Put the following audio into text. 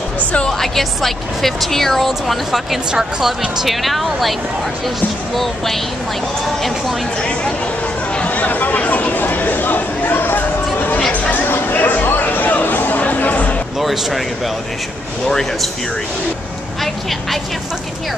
So I guess like 15-year-olds want to fucking start clubbing too now? Like, is Lil Wayne like influencing everybody? Lori's trying to get validation. Lori has fury. I can't fucking hear.